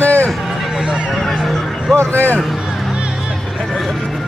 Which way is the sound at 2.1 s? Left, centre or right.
Left.